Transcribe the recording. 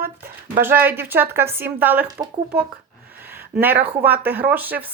Бажаю, дівчатка, всім вдалих покупок, не рахувати гроші.